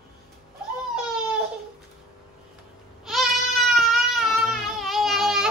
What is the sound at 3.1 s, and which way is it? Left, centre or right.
Goat, centre.